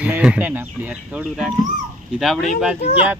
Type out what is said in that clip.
લઈ જાય ને આપણી હાથ થોડું રાખે. સીધા આપણે એ બાજુ ગયા.